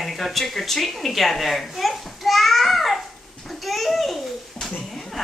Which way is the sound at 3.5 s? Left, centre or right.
Centre.